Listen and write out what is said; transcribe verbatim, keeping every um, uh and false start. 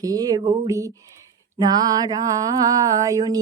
হে Gauri Narayani.